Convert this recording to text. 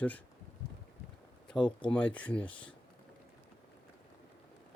Tavuk koymayı düşünüyoruz.